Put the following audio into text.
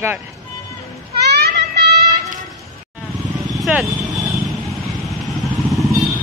चल.